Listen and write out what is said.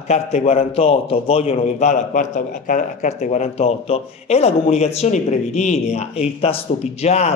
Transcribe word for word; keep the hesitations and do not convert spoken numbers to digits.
Carte quarantotto, vogliono che vada a, quarta, a, a carte quarantotto, è la comunicazione brevilinea, è il tasto pigiato.